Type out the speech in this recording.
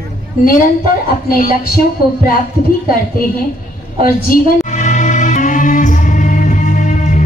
निरंतर अपने लक्ष्यों को प्राप्त भी करते हैं और जीवन।